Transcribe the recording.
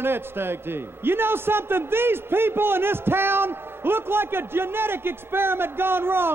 Tag Team. You know something? These people in this town look like a genetic experiment gone wrong.